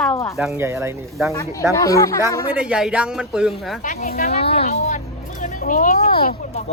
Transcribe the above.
เราอ่ะ ดังใหญ่อะไรนี่ ดังดังปืนดังไม่ได้ใหญ่ดังมันปืนนะ โอ้